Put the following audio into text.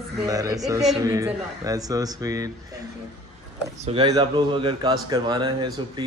That is so sweet. That's so sweet. Thank you. So guys, आप लोगों को अगर कास्ट करवाना है, so please.